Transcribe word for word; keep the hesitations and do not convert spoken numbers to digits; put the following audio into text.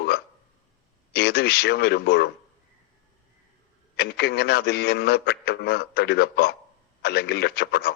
ഏത് വിഷയം വരുമ്പോഴും എനിക്കെങ്ങനെ അതിൽ നിന്ന് പെട്ടെന്ന് തടിതപ്പാം അല്ലെങ്കിൽ രക്ഷപ്പെടാം.